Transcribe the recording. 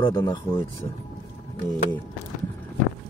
Города находится. И.